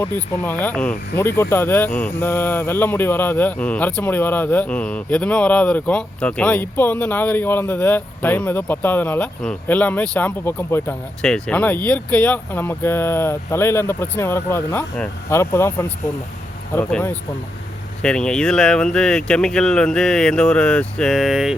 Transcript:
போட்டு யூஸ் பண்ணுவாங்க. முடி கொட்டாது, இந்த வெள்ளை முடி வராது, நரைச்ச முடி வராது, எதுவுமே வராது இருக்கும். ஆனால் இப்போ வந்து நாகரிகம் வளர்ந்தது, டைம் ஏதோ பத்தாதனால எல்லாமே ஷாம்பு பக்கம் போயிட்டாங்க. சரி சரி. ஆனால் இயற்கையாக நமக்கு தலையில எந்த பிரச்சனையும் வரக்கூடாதுன்னா அரப்பு தான் ஃப்ரெண்ட்ஸ் போடணும், அரப்பு தான் யூஸ் பண்ணணும். சரிங்க. இதில் வந்து கெமிக்கல் வந்து எந்த ஒரு